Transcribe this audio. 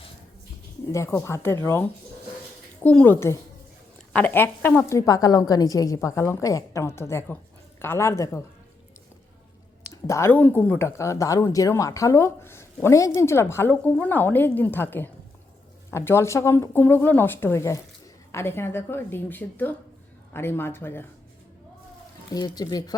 দেখো ভাতের রং কুমড়োতে, আর একটা মাত্রই পাকা লঙ্কা নিচে, এই যে পাকা লঙ্কা একটা মাত্র, দেখো কালার দেখো, দারুণ কুমড়োটা, দারুণ, যেরকম আঠালো, অনেক দিন ছিল। আর ভালো কুমড়ো না অনেক দিন থাকে, আর জলসা কুমড়োগুলো নষ্ট হয়ে যায়। আর এখানে দেখো ডিম সেদ্ধ আর এই মাছ ভাজা, এই হচ্ছে ব্রেকফাস্ট।